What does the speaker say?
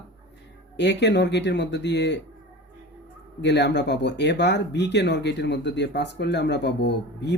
এ কে নর গেটের মধ্য দিয়ে গেলে আমরা পাবো এ বার, বি কে নর গেটের মধ্য দিয়ে পাস করলে আমরা পাবো বি।